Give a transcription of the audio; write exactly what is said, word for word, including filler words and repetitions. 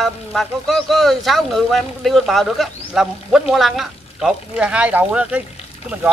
Mà có có có sáu người mà em đi lên bờ được á, là quýnh mua lăng á, cột hai đầu á, cái cái mình.